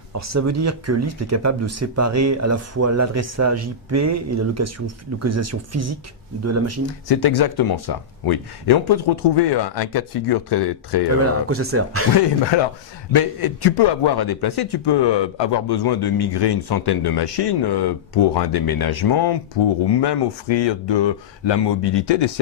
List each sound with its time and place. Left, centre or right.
0.2 s speech: right
7.1 s speech: left
11.4 s speech: right
13.1 s speech: left